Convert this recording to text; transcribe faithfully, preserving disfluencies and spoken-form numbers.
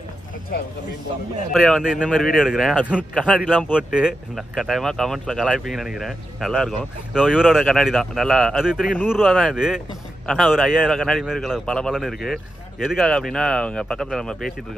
முறையாக வந்து இந்த மாதிரி வீடியோ எடுக்கிறேன், அதுவும் கண்ணாடிலாம் போட்டு நான் கட்டாயமாக கமெண்ட்டில் கலாய்ப்பீங்கன்னு நினைக்கிறேன். நல்லாயிருக்கும். ஸோ இவரோட கண்ணாடி தான் நல்லா, அது இத்தனைக்கும் நூறுரூவா தான் இது. ஆனால் ஒரு ஐயாயிரம் கண்ணாடி மாதிரி இருக்கலாம், பல பலன்னு இருக்குது. எதுக்காக அப்படின்னா அவங்க பக்கத்தில் நம்ம பேசிகிட்டு இருக்கோம்.